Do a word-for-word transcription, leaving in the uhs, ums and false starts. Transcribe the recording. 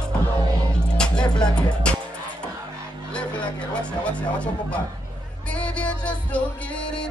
Level again. Level again. Watch out, watch out, watch out my back. Baby, I just don't get it.